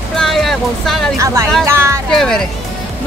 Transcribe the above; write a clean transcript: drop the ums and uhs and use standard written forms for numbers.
Playa, a gozar, a disfrutar. A bailar. Chévere.